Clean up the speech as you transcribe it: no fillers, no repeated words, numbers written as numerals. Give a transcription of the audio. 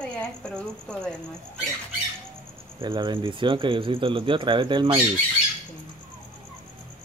Ya es producto de nuestro. De la bendición que Diosito los dio a través del maíz. Sí.